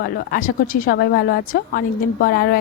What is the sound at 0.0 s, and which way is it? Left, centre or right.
A woman's voice, left.